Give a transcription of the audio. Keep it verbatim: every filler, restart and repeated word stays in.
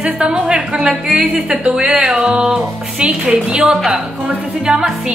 Es esta mujer con la que hiciste tu video. Sí, qué idiota. ¿Cómo es que se llama? Sí.